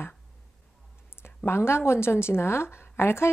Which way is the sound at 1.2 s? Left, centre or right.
Left.